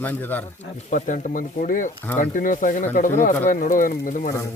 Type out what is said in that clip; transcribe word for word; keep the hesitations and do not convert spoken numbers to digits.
ಮಂದಿ ಇದಾರ. ಇಪ್ಪತ್ತೆಂಟು ಮಂದಿ ಕೂಡಿ ಕಂಟಿನ್ಯೂಸ್ ಆಗಿನ ಕಡದ್ರು ಅಥವಾ ನಡು ಏನು ಇದು ಮಾಡಿದ್ರು?